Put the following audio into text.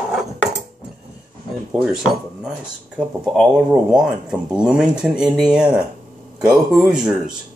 And pour yourself a nice cup of Oliver wine from Bloomington, Indiana. Go Hoosiers!